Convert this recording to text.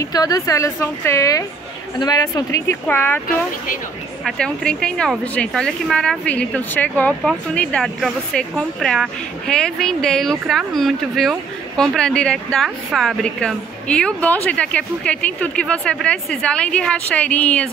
E todas elas vão ter a numeração 34 até um 39, gente. Olha que maravilha. Então chegou a oportunidade para você comprar, revender e lucrar muito, viu? Comprando direto da fábrica. E o bom, gente, aqui é porque tem tudo que você precisa. Além de rasteirinhas,